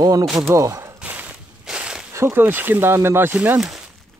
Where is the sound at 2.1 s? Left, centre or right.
Right.